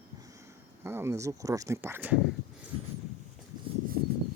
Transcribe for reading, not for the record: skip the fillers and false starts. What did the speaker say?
А внизу курортний парк.